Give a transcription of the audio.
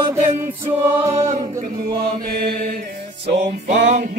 Den chuan ka nuam e sawmfang.